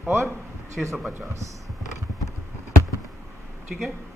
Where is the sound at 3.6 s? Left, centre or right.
Centre.